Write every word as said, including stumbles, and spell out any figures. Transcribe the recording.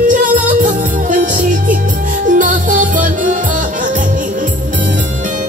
那般情，那般爱。